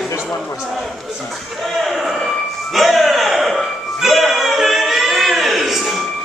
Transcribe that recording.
There's one more slide. There it is!